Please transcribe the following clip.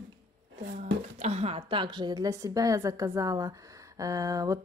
Так, ага, также для себя я заказала вот.